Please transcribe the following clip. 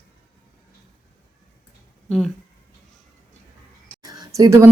So ಇದು.